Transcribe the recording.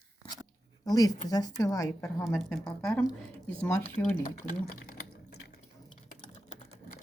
Лист застилаю пергаментним папером і змащую олійкою.